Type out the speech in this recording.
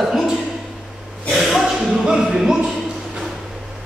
Отдохнуть, разочек другой вздремнуть.